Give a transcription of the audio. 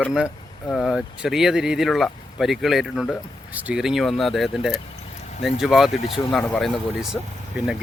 ചെറിയ രീതിയിലുള്ള പരിക്കുകൾ ഏറ്റിട്ടുണ്ട്. സ്റ്റീറിങ് വന്ന് അദ്ദേഹത്തിന്റെ നെഞ്ചുഭാഗത്ത് ഇടിച്ചു എന്നാണ് പറയുന്നത് പോലീസ്. പിന്നെ.